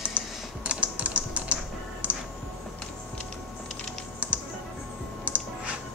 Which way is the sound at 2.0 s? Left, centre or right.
Right.